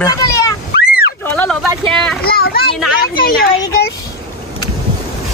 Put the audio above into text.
在这里，我找了老半天。老半天这有一个。